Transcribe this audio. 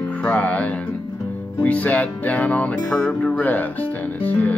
Cry, and we sat down on the curb to rest, and his head